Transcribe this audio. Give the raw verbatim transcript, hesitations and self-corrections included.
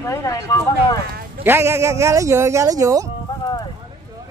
Ra ra ra ra lấy dừa, ra lấy dừa uống.